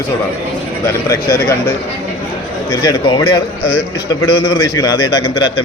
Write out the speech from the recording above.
എപ്പിസോഡാണ്. എന്തായാലും പ്രേക്ഷകർ കണ്ട് തീർച്ചയായിട്ടും കോമഡിയാണ്, അത് ഇഷ്ടപ്പെടുമെന്ന് പ്രതീക്ഷിക്കണം. ആദ്യമായിട്ട് അങ്ങനത്തെ ഒരു അറ്റംപ്റ്റ്.